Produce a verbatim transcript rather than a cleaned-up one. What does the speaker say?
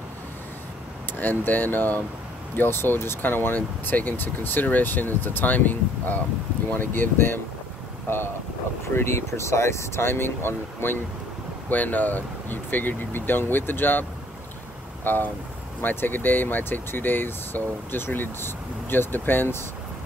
And then um, you also just kinda wanna take into consideration is the timing. Um, you wanna give them, uh, a pretty precise timing on when, when, uh, you figured you'd be done with the job. Um, might take a day, might take two days. So just really just, just depends.